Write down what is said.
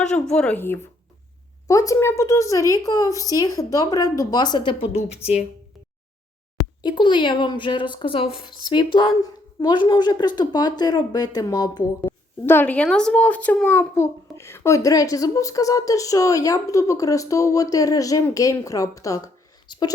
Ворогів. Потім я буду за Ріко всіх добре дубасити по дупці. І коли я вам вже розказав свій план, можемо вже приступати робити мапу. Далі я назвав цю мапу. Ой, до речі, забув сказати, що я буду використовувати режим GameCraft. Так. Спочатку.